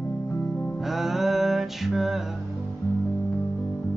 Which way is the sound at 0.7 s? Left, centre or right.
Centre.